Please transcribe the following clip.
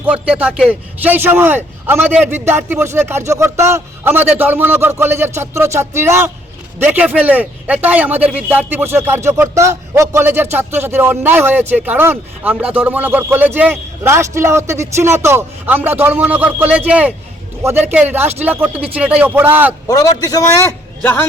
করতে থাকে। সেই সময় আমাদের বিদ্যার্থী পরিষদের কার্যকর্তা, আমাদের ধর্মনগর কলেজের ছাত্রছাত্রীরা দেখে ফেলে। এটাই আমাদের বিদ্যার্থী পরিষদের কার্যকর্তা ও কলেজের ছাত্রছাত্রীর অন্যায় হয়েছে। কারণ আমরা ধর্মনগর কলেজে রাসলীলা হতে দিচ্ছি না, তো আমরা ধর্মনগর কলেজে ওদেরকে রাসলীলা করতে দিচ্ছি না, এটাই অপরাধ। পরবর্তী সময়ে।